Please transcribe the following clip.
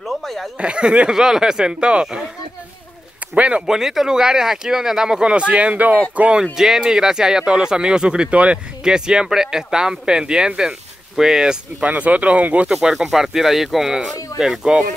De un solo se sentó. Bueno, bonitos lugares aquí donde andamos conociendo con Jenny. Gracias ahí a todos los amigos suscriptores que siempre están pendientes. Pues para nosotros es un gusto poder compartir allí con el GOP.